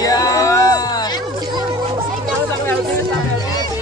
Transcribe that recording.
Ya.